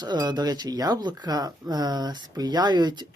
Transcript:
До речі, яблука сприяють.